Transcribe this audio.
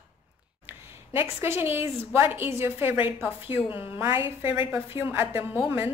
Next question is, what is your favorite perfume? My favorite perfume at the moment